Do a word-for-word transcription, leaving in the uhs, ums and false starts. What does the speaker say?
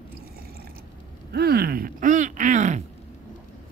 Mm, mm, mm.